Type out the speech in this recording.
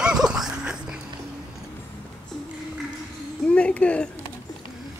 Nigga.